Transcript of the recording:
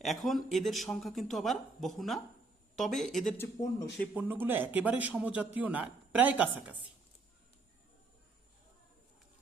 এখন এদের সংখ্যা কিন্তু আবার বহু না, তবে এদের যে পণ্য সেই পণ্যগুলো একেবারে সমজাতীয় না, প্রায় কাছাকাছি।